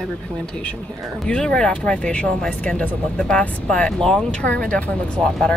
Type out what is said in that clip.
Hyperpigmentation here. Usually right after my facial, my skin doesn't look the best, but long term, it definitely looks a lot better.